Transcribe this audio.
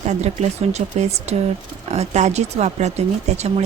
अद्रक लसूणच्या पेस्ट ताजीच वापरा तुम्ही, त्याच्यामुळे.